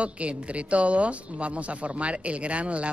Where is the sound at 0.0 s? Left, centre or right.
Right.